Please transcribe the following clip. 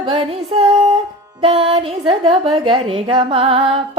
ப நி ச த நி ச த ப க ரே க மா.